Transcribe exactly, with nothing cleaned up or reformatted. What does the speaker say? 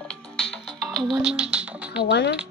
Hawana. Hawana.